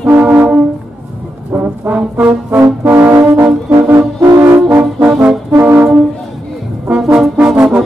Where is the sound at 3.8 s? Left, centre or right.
Right.